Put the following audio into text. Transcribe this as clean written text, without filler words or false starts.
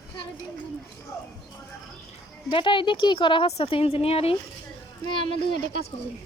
Battery দিয়ে কি করা হচ্ছে তো ইঞ্জিনিয়ারিং? না, আমাদের এটা কাজ করছি।